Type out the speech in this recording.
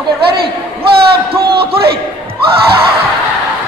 Okay, ready? One, two, three.